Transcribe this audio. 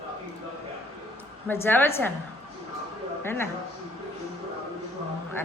મજા આવે છે ને, હે ને?